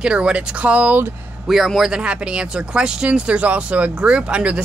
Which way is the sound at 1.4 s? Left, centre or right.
Centre.